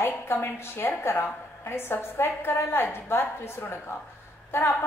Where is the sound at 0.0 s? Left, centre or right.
Left.